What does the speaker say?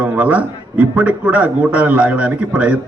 వల్ల ఇప్పటికి కూడా ఆ గూటాన్ని లాగడానికి ప్రయత్నం.